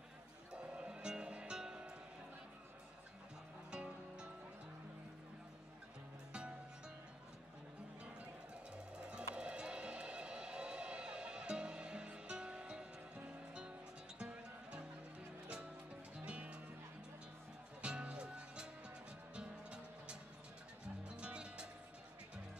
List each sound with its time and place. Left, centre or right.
0.5 s music: centre
3.7 s music: centre
8.7 s music: centre
14.1 s music: right
17.8 s music: right